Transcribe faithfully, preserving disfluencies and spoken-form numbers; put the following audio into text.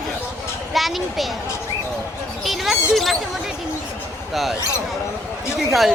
Running pair. তিন মাস দুই মাসের মধ্যে ডিম দিবে। তাই? কি কি খায়?